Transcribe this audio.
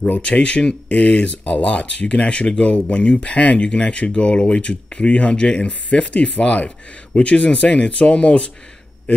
Rotation is a lot. You can actually go, when you pan, you can actually go all the way to 355, which is insane. It's almost